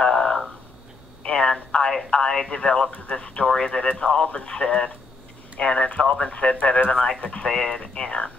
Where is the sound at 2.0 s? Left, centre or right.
Left.